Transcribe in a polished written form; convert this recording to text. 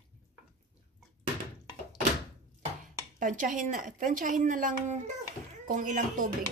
Tansyahin na lang kung ilang tubig.